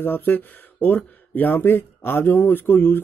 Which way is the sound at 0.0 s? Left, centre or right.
Left.